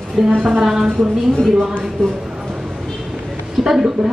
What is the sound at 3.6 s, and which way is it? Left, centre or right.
Speech, centre.